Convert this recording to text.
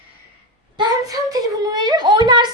Ben sana telefonu veririm, oynarsın.